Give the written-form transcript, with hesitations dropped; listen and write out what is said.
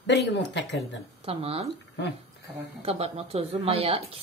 Bir yumurta kırdım. Tamam. Hı. Kabartma tozu, maya.